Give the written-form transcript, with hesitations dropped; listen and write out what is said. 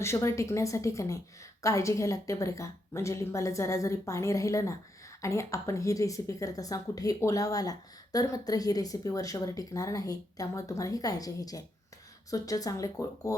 वर्षभर टिकण्यासाठी का नाही काळजी घ्यायला लागते बरं का. म्हणजे लिंबाला जरा जरी पाणी राहिलं ना आणि आपण ही रेसिपी करत असताना कुठेही ओलावा आला तर मात्र ही रेसिपी वर्षभर टिकणार नाही, त्यामुळे तुम्हाला ही काळजी घ्यायची आहे. स्वच्छ चांगले.